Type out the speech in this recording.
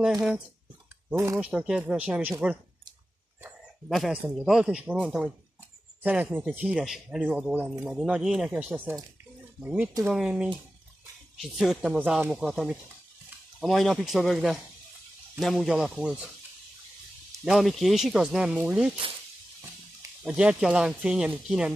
Lehet, ó, most a kedvesem, és akkor befejeztem így a dalt, és akkor mondtam, hogy szeretnék egy híres előadó lenni, majd egy nagy énekes leszek, meg mit tudom én mi, és így szőttem az álmokat, amit a mai napig szövök, de nem úgy alakult. De ami késik, az nem múlik. A gyertyaláng fénye, míg ki nem